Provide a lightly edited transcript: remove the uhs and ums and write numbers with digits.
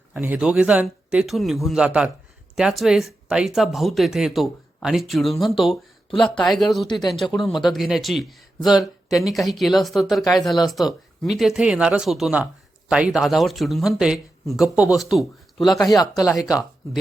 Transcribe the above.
आणि हे दोघे जण तेथून निघून जातात. त्याच वेळेस ताईचा भाऊ तेथे येतो आणि चिडून म्हणतो, तुला काय गरज होती त्यांच्याकडून मदत घेण्याची? जर त्यांनी काही केलं असतं तर काय झालं असतं? मी तेथे येणारच होतो ना. ताई दादावर चिडून म्हणते, गप्प बस तू, तुला काही अक्कल आहे का?